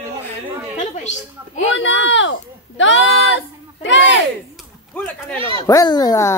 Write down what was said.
1, 2, 3. ¡Fuera!